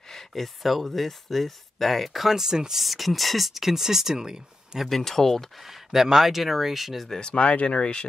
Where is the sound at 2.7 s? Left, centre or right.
Centre; by 4.8 s right.